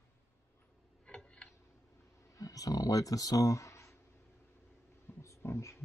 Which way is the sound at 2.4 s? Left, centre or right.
Left.